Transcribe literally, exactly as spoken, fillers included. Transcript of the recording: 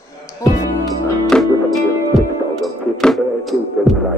Six thousand feet.